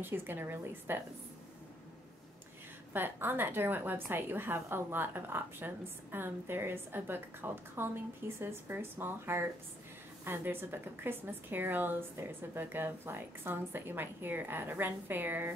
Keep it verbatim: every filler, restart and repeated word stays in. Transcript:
She's going to release those. But on that Derwent website, you have a lot of options. Um, there is a book called Calming Pieces for Small Harps, and there's a book of Christmas carols, there's a book of like songs that you might hear at a Ren Fair.